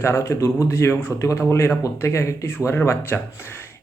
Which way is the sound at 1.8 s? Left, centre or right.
Left.